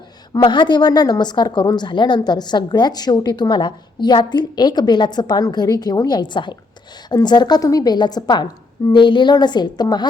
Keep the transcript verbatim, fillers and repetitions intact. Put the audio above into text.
महादेवांना नमस्कार करून झाल्यानंतर सगळ्यात शेवटी तुम्हाला यातील एक बेलाचं पान घरी घेऊन यायचं आहे. आणि जर का तुम्ही बेलाचं पान नेलेलं नसेल तर महा.